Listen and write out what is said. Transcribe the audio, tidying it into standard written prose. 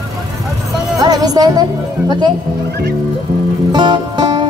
Alright, Mr. Ethan. Okay.